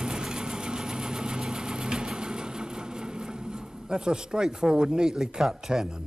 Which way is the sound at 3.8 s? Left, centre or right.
Centre.